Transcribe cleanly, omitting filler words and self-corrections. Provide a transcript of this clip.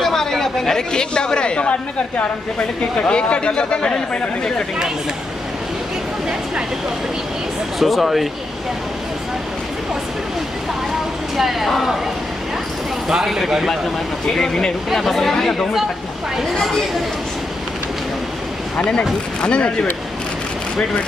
मारेंगे अपन। अरे केक दब रहा है तो बाद में करते हैं आराम से, पहले cake cake cutting करते हैं ना, पहले अपन केक कटिंग कर लेते हैं। That's private property, please. So sorry. Is it possible to move the car out? Yeah. बाहर ले, बाद में मारना। पूरे विनय रुकना बाबा, 2 minute. Ananya ji, Ananya ji, wait wait.